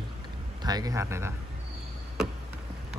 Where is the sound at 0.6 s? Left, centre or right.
Centre.